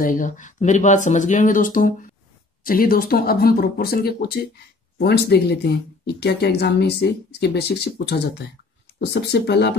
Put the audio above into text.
जाएगा। तो मेरी बात समझ गए होंगे दोस्तों। चलिए दोस्तों, अब हम प्रोपोर्शन के कुछ पॉइंट्स देख लेते हैं कि क्या क्या एग्जाम में इसके बेसिक से पूछा जाता है। तो सबसे पहला।